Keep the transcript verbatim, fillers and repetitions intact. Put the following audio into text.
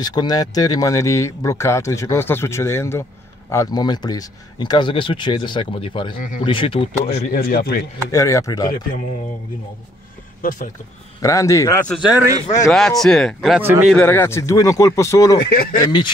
Disconnette, rimane lì bloccato, dice: "Cosa sta succedendo?" Ah, moment please. In caso che succede, sai come devi fare? Pulisci tutto e, ri- e riapri, e riapri E l'app. Riapriamo di nuovo. Perfetto. Grandi! Grazie, Jerry. Grazie, grazie mille, ragazzi, due in un colpo solo e mi.